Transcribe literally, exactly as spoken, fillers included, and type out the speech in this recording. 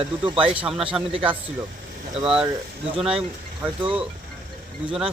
দুটো বাইক সামনাসামনি থেকে আসছিল। এবার দুজনাই হয়তো দুজনাই।